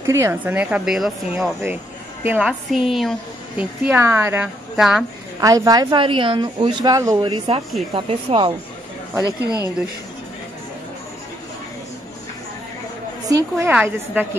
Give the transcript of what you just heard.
Criança, né? Cabelo assim, ó, vê. Tem lacinho, tem tiara, tá? Aí vai variando os valores aqui, tá, pessoal? Olha que lindos. R$ 5 esse daqui.